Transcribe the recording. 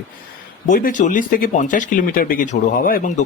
বইবে 40 থেকে 50 কিলোমিটার বেগে ঝোড়ো হাওয়া এবং।